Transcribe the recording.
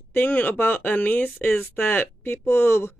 Thing about anise is that people